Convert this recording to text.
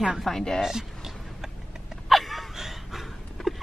Can't find it.